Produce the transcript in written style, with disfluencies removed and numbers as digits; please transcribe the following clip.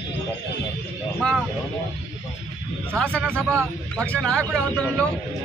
మా శాసనసభ పక్ష నాయకుడి ఆధ్వర్యంలో.